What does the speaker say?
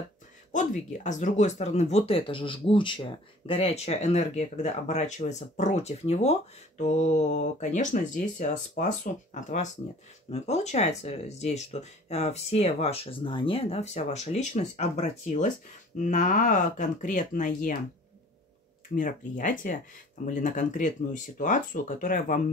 подвиги, а с другой стороны, вот эта же жгучая, горячая энергия, когда оборачивается против него, то, конечно, здесь спасу от вас нет. Ну и получается здесь, что все ваши знания, да, вся ваша личность обратилась на конкретное мероприятие там, или на конкретную ситуацию, которая вам